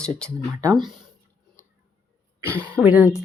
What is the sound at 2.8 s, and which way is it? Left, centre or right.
Speech, centre.